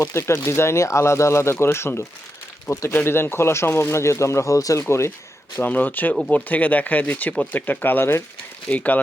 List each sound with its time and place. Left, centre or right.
0.1 s speech: left
4.8 s speech: left
5.5 s speech: left